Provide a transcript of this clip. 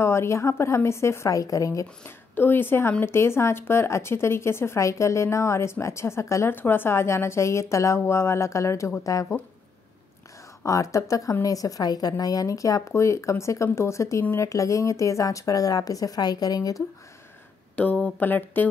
और यहाँ पर हम इसे फ्राई करेंगे। तो इसे हमने तेज़ आंच पर अच्छी तरीके से फ्राई कर लेना और इसमें अच्छा सा कलर थोड़ा सा आ जाना चाहिए, तला हुआ वाला कलर जो होता है वो। और तब तक हमने इसे फ्राई करना है, यानी कि आपको कम से कम 2 से 3 मिनट लगेंगे तेज़ आंच पर अगर आप इसे फ्राई करेंगे तो। पलटते